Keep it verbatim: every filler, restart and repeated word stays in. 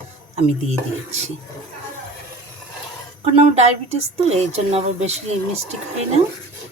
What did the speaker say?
আমি দিয়ে দিয়েছি, কারণ আমার ডায়াবেটিস তো, এই জন্য আবার বেশি মিষ্টি খাই না।